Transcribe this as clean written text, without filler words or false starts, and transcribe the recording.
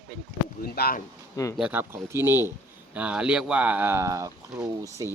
เป็นครูพื้นบ้าน นะครับของที่นี่ เรียกว่าครูศรี